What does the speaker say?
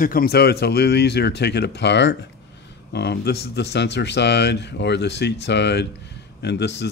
It comes out, it's a little easier to take it apart. This is the sensor side or the seat side, and this is